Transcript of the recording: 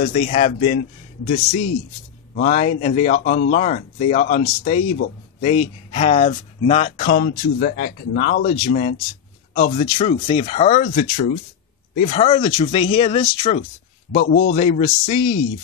They have been deceived, right? And they are unlearned. They are unstable. They have not come to the acknowledgement of the truth. They've heard the truth. They've heard the truth. They hear this truth. But will they receive